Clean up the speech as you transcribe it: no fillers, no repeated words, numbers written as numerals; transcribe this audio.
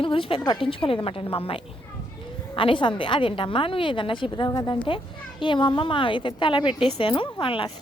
గురించి పెద్ద పట్టించుకోలేదన్నమాట అండి మా అమ్మాయి అనేసి అంది. అదేంటమ్మా నువ్వు ఏదన్నా చెబుతావు కదంటే, ఏమమ్మా మా అయితే అలా పెట్టేశాను వాళ్ళ.